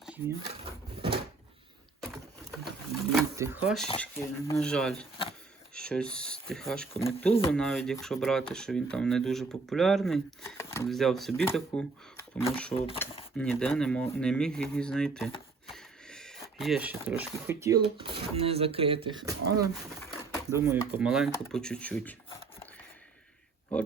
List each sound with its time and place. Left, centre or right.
2.6 s sewing machine: centre
3.3 s speech: centre
4.0 s speech: centre
12.7 s speech: centre
13.3 s speech: centre
15.7 s a sound: centre
17.4 s speech: centre